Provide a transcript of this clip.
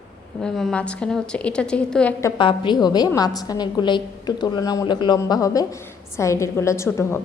এবার মাঝখানে হচ্ছে, এটা যেহেতু একটা পাপড়ি হবে, মাঝখানেরগুলো একটু তুলনামূলক লম্বা হবে, সাইডেরগুলো ছোট হবে।